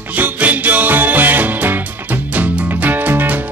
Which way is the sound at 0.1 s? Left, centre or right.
Right.